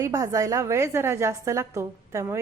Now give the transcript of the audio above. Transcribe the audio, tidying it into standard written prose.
भाजायला वेळ जरा जास्त लागतो, त्यामुळे.